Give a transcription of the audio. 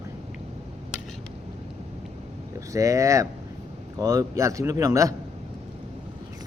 แซ่บๆ ขออนุญาตชิมนะพี่น้องเด้อ